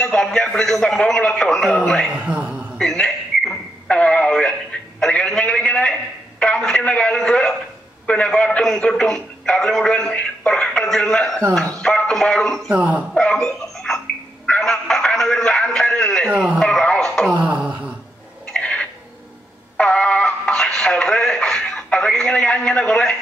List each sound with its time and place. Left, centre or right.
0.0 s a man's voice: centre
2.1 s a man's voice: right
2.8 s radio: centre
5.0 s a sound: centre
8.1 s a man's voice: centre
11.8 s music: centre
12.7 s a man's voice: right
13.1 s a man's voice: centre
13.4 s a sound: centre
16.3 s speech: centre
16.5 s radio: centre
17.3 s a sound: right
18.5 s a sound: centre
19.8 s music: centre